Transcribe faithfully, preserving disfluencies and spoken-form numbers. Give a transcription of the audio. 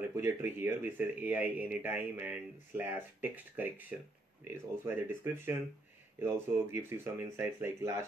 Repository here, which says A I anytime and slash text correction. It also has a description. It also gives you some insights like last.